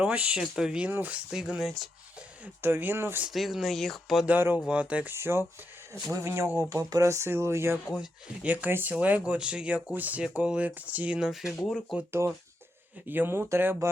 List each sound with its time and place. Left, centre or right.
0.0 s speech: centre
1.3 s speech: centre
2.6 s speech: right
3.2 s speech: centre
4.3 s speech: right
5.1 s speech: right
8.4 s speech: right
11.2 s speech: centre
11.6 s speech: centre
12.2 s speech: right